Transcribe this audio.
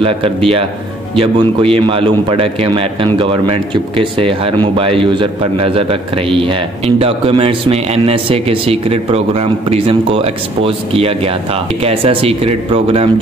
कर दिया जब उनको ये मालूम पड़ा कि अमेरिकन गवर्नमेंट चुपके से हर मोबाइल यूज़र पर नज़र रख रही है। इन डॉक्यूमेंट्स में NSA के secret programme prism को एक्सपोज किया गया था, एक ऐसा सीक्रेट प्रोग्राम।